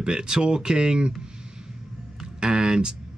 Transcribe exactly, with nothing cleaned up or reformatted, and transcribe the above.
A bit of talking and